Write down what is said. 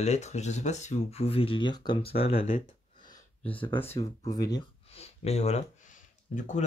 Lettre, je sais pas si vous pouvez lire comme ça la lettre. Je sais pas si vous pouvez lire. Mais voilà. Du coup, là,